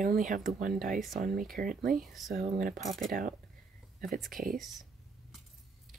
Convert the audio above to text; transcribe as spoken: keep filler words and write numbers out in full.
I only have the one dice on me currently, so I'm going to pop it out of its case.